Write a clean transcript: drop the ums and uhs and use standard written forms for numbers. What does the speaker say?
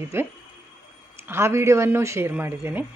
ಇದ್ವಿ. ಆ ವಿಡಿಯೋವನ್ನು ಶೇರ್ ಮಾಡಿದ್ದೀನಿ.